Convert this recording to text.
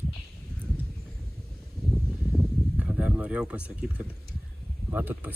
Ką dar norėjau pasakyt, kad matot, pas